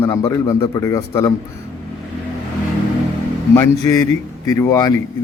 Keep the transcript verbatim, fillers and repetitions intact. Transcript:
നമ്പറിൽ ബന്ധപ്പെടുക. സ്ഥലം മഞ്ചേരി തിരുവാലി.